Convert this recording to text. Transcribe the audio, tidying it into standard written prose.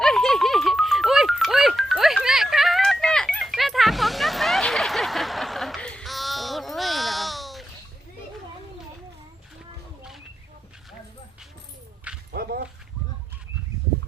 อุ้ยอุ้ยอุ้ยแม่ครับแม่แม่ถามผมนะแม่ โอ้ยเนาะ มามา